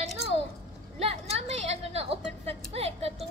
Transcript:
Ano, na may ano na open fek-fek katong.